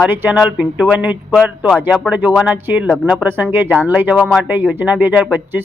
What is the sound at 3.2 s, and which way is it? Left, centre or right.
Speech, right.